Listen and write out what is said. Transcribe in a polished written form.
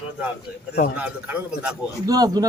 कधी जुना अर्ज काढून मला दाखवा. जुना जुना.